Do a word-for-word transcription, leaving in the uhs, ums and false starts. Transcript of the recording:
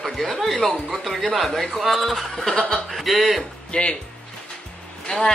Pag ano, Ilonggo talaga nanay ko ah. Game. Game.